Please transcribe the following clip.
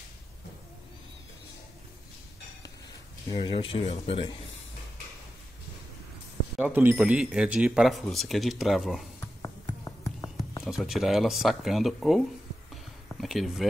Já já eu tiro ela, pera aí. Aquela tulipa ali é de parafuso, essa aqui é de trava, ó. Então você vai tirar ela sacando ou naquele velho.